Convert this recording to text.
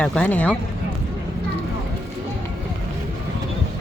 하네요.